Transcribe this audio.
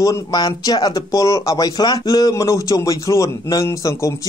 នបានជះឥទ្ធិពលអ្វីខ្លះលើមនុស្សជុំវិញខ្លួននិងសង្គម។